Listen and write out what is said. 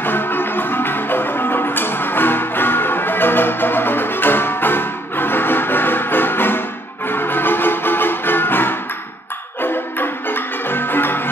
(no speech)